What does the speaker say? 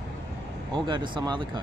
Or go to some other coast.